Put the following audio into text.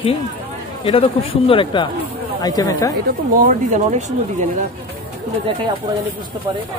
কি এটা তো খুব সুন্দর একটা আইটেম। এটা তো লহর ডিজাইন, অনেক সুন্দর ডিজাইন। এটা খুলে দেখাই, আপনারা জানি বুঝতে পারে।